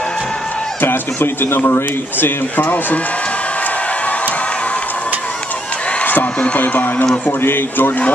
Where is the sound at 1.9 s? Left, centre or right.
Left.